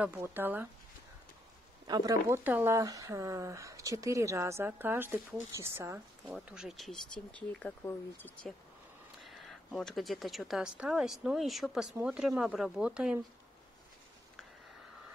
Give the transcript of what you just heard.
Обработала 4 раза, каждые полчаса. Вот уже чистенькие, как вы увидите. Может, где-то что-то осталось, но еще посмотрим, обработаем.